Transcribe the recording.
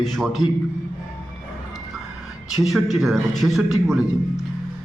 সঠিক। 66টা দেখো, 66 বলেছে।